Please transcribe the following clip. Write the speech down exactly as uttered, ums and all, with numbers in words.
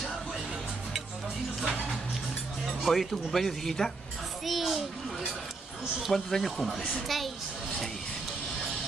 ¿Hoy es tu cumpleaños, hijita? Sí. ¿Cuántos años cumples? Seis. Seis.